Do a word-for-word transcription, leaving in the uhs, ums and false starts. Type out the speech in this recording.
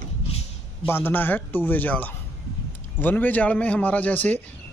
बांधना है two way जाल। वन वे जाल में हमारा जैसे।